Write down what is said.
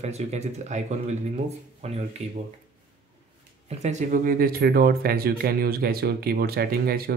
Friends, you can see the icon will remove on your keyboard. And friends, if you click this three dot, friends, you can use guys your keyboard setting guys. Your.